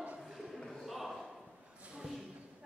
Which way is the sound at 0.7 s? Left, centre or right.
Centre.